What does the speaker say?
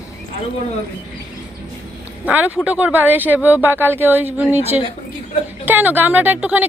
আরো বড় হবে। আরো ফুটো করবা এসে বা কালকে ওই নিচে। কেন গামলাটা একটুখানি।